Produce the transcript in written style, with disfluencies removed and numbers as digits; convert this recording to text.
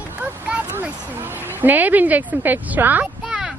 Kaçmasın. Neye bineceksin peki şu an?